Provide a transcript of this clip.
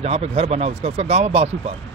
जहाँ पे घर बना उसका गांव है बासुपार।